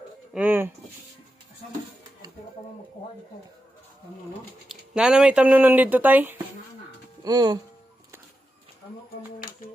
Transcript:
Nana may tamnunon dito, tay.